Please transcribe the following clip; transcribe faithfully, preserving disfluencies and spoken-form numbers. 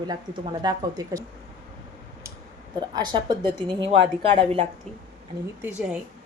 लागते, तुम्हाला दाखवते कशी. तर अशा पद्धतीने ही वादी काढावी लागते आणि ही ते जे आहे.